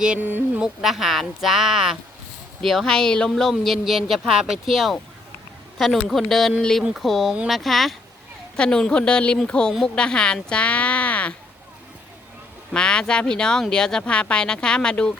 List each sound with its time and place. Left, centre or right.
0.0 s a sound: centre
0.3 s a sound: right
0.6 s speech: centre
6.8 s speech: centre
8.5 s speech: centre
12.7 s speech: centre